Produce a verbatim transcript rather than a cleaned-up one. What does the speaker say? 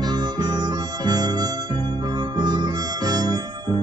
(no speech)